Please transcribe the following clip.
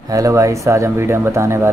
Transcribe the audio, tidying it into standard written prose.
Hello guys, आज हम video में बताने वाले।